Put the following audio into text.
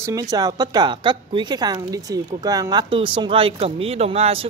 Xin chào tất cả các quý khách hàng, địa chỉ của cửa hàng ngã tư sông Ray, Cẩm Mỹ, Đồng Nai, số.